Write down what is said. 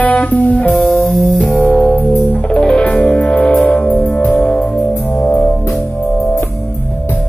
(no speech)